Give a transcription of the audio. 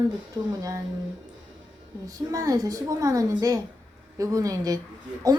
보통은 한 10만원에서 15만원인데 요분은 이제.